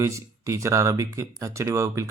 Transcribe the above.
Teacher Arabic അച്ചടി വകുപ്പിൽ.